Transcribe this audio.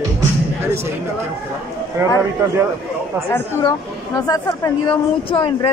Mujeres y ahí me quiero quedar. Arturo, nos ha sorprendido mucho en redes.